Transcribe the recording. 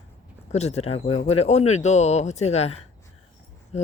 그러더라고요. 그래 오늘도 제가.